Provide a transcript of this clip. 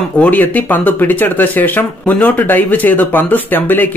ഓടിയെത്തി പന്ത് പിടിച്ചെടുത്ത ശേഷം മുന്നോട്ട് ഡൈവ് ചെയ്ത് പന്ത് സ്റ്റമ്പിലേക്ക്.